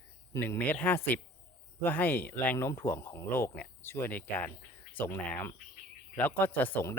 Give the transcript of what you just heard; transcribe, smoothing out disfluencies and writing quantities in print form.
1เมตร50 เพื่อให้แรงโน้มถ่วงของโลกเนี่ยช่วยในการส่งน้ำ แล้วก็จะส่ง